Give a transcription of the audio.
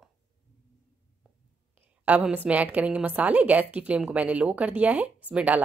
अब हम इसमें ऐड करेंगे मसाले। गैस की फ्लेम को मैंने लो कर दिया है। इसमें डाला।